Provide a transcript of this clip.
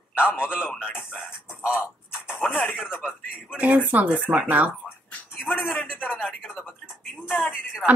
நான் முதல்ல ஒன்னு அடிப்பேன். ஒன்னு அடிக்கிறத பார்த்துட்டு இவனுங்க This one's a smart mouth. இவனுங்க ரெண்டு பேரும் அடிக்கிறத பார்த்துட்டு பின்னாடி இருக்கிற.